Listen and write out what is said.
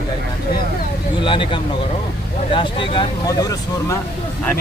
मान्छे यो लाने काम नगरौँ। राष्ट्रिय गान मधुर स्वरमा हामी।